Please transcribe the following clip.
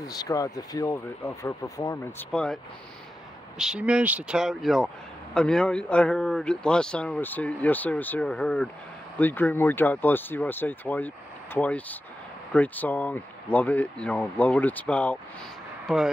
Describe the feel of it, of her performance, but she managed to capture, you know, I mean, I heard last time I was here, yesterday I was here, I heard Lee Greenwood, God Bless the USA twice. Great song, love it, you know, love what it's about. But